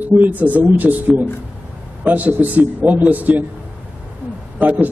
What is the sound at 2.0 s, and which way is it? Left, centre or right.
A man's voice, right.